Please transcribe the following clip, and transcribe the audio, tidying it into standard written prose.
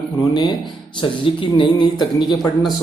उन्होंने सर्जरी की नई नई तकनीकें पढ़ना।